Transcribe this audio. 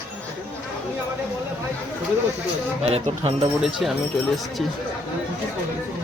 আর এত ঠান্ডা পড়েছে, আমি চলে এসেছি।